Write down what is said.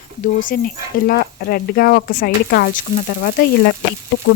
దోశని ఇలా రెడ్గా ఒక సైడ్ కాల్చుకున్న తర్వాత ఇలా తిప్పుకుని.